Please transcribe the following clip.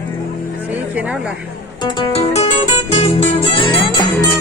Sí, ¿quién habla?